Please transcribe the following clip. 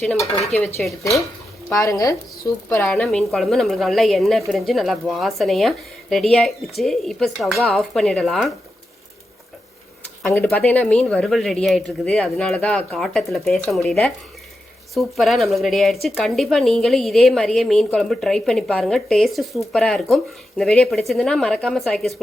நம்ம கொதிக்க வச்சு எடுத்து பாருங்கள், சூப்பரான மீன் குழம்பு நம்மளுக்கு நல்லா எண்ணெய் பிரிஞ்சு நல்லா வாசனையாக ரெடி ஆகிடுச்சு. இப்போ ஸ்டவ்வை ஆஃப் பண்ணிடலாம். அங்கிட்டு பார்த்தீங்கன்னா மீன் வறுவல் ரெடி ஆகிட்டு இருக்குது. அதனால தான் காட்டத்தில் பேச முடியல. சூப்பராக நம்மளுக்கு ரெடி ஆகிடுச்சு. கண்டிப்பாக நீங்களும் இதே மாதிரியே மீன் குழம்பு ட்ரை பண்ணி பாருங்கள். டேஸ்ட்டு சூப்பராக இருக்கும். இந்த வீடியோ பிடிச்சிருந்துன்னா மறக்காமல் சாய்க்கிஸ்.